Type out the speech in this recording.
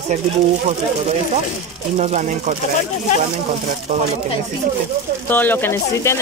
Hacer dibujos y todo eso, y nos van a encontrar aquí, van a encontrar todo lo que necesiten. Todo lo que necesiten.